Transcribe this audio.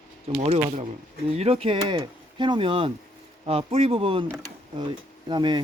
좀 어려워하더라고요. 이렇게 해놓으면 뿌리 부분, 그 다음에.